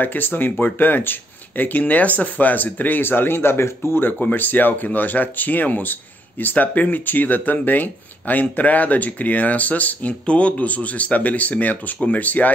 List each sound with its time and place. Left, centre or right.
0.0 s speech: left
4.2 s speech: left